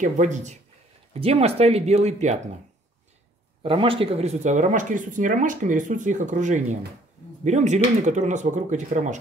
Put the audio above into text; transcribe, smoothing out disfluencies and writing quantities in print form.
Обводить. Где мы оставили белые пятна? Ромашки как рисуются? Ромашки рисуются не ромашками, рисуются их окружением. Берем зеленый, который у нас вокруг этих ромашек.